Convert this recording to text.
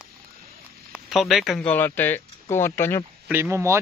Thauj deb kawg nkaus los tes kuj ua rau nyuj plis muaj mob.